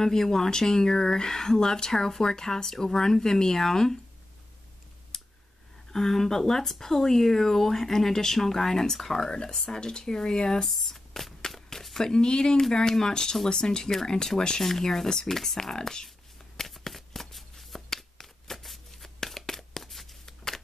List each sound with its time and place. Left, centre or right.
0.0 s speech: centre
5.1 s clicking: centre
5.9 s speech: centre
9.3 s speech: left
10.7 s a sound: centre
12.1 s speech: centre
16.5 s shuffling cards: centre
19.1 s a sound: centre